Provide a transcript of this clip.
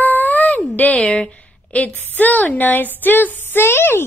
Hi there. It's so nice to see.